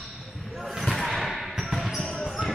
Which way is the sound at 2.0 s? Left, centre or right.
Left.